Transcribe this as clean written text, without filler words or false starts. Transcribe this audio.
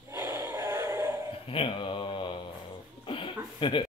Oh.